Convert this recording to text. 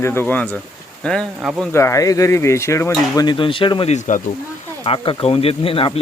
देतो कोणाचं? हं? आपण आहे गरीब आहे, शेडमध्येच बनितो आणि शेडमध्येच खातो. अक्का खाऊन देत नाही ना आपल्या.